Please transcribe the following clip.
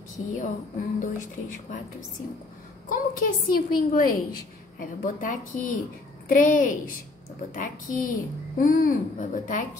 Aqui, ó, 1, 2, 3, 4, 5. Como que é 5 em inglês? Aí vai botar aqui 3, vai botar aqui 1, vai botar aqui.